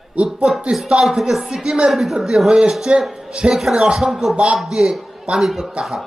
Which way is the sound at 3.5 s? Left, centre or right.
Centre.